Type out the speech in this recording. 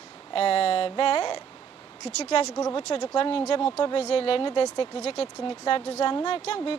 Ve küçük yaş grubu çocukların ince motor becerilerini destekleyecek etkinlikler düzenlerken büyük